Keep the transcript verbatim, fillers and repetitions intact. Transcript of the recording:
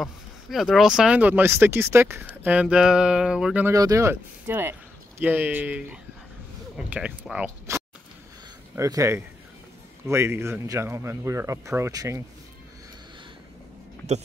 Yeah, they're all signed with my sticky stick, and uh, we're gonna go do it. Do it. Yay. Okay, wow. Okay, ladies and gentlemen, we are approaching the